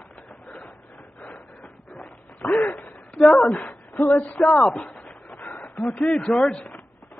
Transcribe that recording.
Don, let's stop. Okay, George.